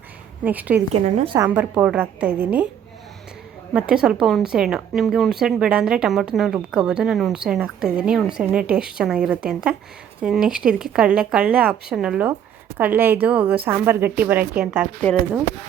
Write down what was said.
Next ಇದಕ್ಕೆ ನಾನು sambar powder ಹಾಕ್ತಾಯಿದ್ದೀನಿ. ಮತ್ತು ಸ್ವಲ್ಪ ಹುಣಸೆಹಣ್ಣು. ನಿಮಗೆ ಹುಣಸೆಹಣ್ಣು ಬೇಡ ಅಂದರೆ ಟೊಮೊಟೊನ ರುಬ್ಕೋಬೋದು. ನಾನು ಹುಣಸೆಹಣ್ಣು ಹಾಕ್ತಾಯಿದ್ದೀನಿ, ಹುಣಸೆಹಣ್ಣೆ ಟೇಸ್ಟ್ ಚೆನ್ನಾಗಿರುತ್ತೆ ಅಂತ. ನೆಕ್ಸ್ಟ್ ಇದಕ್ಕೆ ಕಡಲೆ ಆಪ್ಷನಲ್ಲು. ಕಡಲೆ ಇದು ಸಾಂಬಾರು ಗಟ್ಟಿ ಬರೋಕ್ಕೆ ಅಂತ ಹಾಕ್ತಿರೋದು.